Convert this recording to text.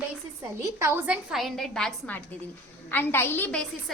ಬೇಸಿಸಲ್ಲಿ 1500 bags ಮಾಡ್ತಿದ್ದೀವಿ and daily basis.